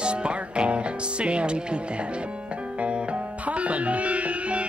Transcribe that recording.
Sparky, May I repeat that? Puffin.